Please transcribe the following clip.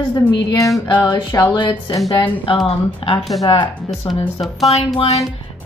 This is the medium shallots, and then after that, this one is the fine one.